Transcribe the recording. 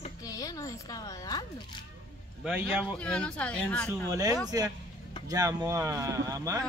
Porque ella nos estaba dando. Vaya, en su volencia llamó a Mari.